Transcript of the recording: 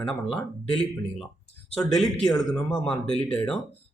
என்ன பண்ணலாம், டெலீட் பண்ணிக்கலாம். So delete key அழுத்தணுமா delete ஆகிடும்.